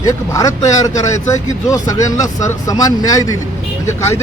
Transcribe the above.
एक भारत तयार करायचा आहे की जो सगळ्यांना समान न्याय देईल, म्हणजे कायदे.